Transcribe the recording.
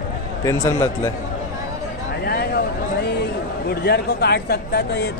Tension मत ले। आ जाएगा वो तो भाई, गुर्जर को काट सकता है तो ये।